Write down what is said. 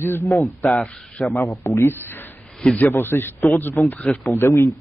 Desmontar, chamava a polícia e dizia: vocês todos vão responder um.